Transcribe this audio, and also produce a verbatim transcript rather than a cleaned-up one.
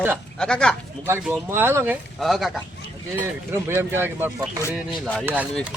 હા કાકા. હું કાલે ગામમાં આવ્યો કે હા કાકા. કે વિક્રમભાઈ એમ કહેવાય કે મારે પકોડીની લારી આલવી છે.